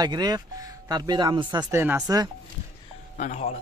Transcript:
Gref, torpedamiz состояние si mana holat.